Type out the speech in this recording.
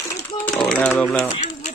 ล้มแล้ว ล้มแล้ว